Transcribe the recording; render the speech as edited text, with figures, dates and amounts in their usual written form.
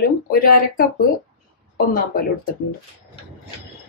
ഒരു അര കപ്പ് ഒന്നാം പാലും എടുത്തിട്ടുണ്ട്.